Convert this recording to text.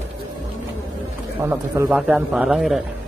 Ono dodol pakaian barang rek.